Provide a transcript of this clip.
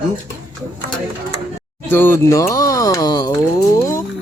Ito na. Oh.